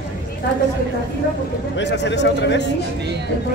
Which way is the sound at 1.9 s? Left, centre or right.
Left.